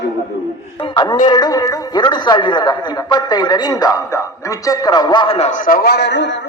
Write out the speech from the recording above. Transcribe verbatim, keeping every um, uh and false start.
ಹನ್ನೆರಡು ಎರಡು ಸಾವಿರದ ಇಪ್ಪತ್ತೈದರಿಂದ ದ್ವಿಚಕ್ರ ವಾಹನ ಸವಾರರು.